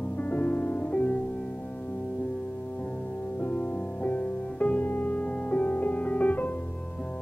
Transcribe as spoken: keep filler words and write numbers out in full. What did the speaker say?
(no speech)